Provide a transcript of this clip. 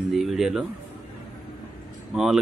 ఈ వీడియోలో. మామూలుగా.